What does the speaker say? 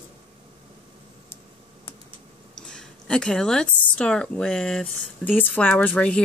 Okay, let's start with these flowers right here.